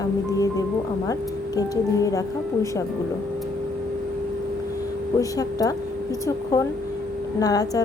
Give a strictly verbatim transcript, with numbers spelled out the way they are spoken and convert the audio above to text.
আমি দিয়ে দেব আমার কেটে ধুয়ে রাখা পুঁই শাকগুলো। পুঁই শাকটা কিছুক্ষণ নাড়াচাড়া।